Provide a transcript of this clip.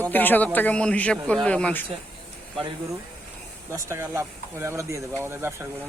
30,000 টাকা মন হিসাব করলে মাংস। বাড়ির গরু 10 টাকা লাভ হলে আমরা দিয়ে দেবো, আমাদের ব্যবসার গরু।